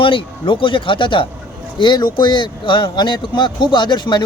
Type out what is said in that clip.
લોકો જે ખાતા હતા એ લોકોએ આને ટૂંકમાં ખૂબ આદર્શ માન્યું.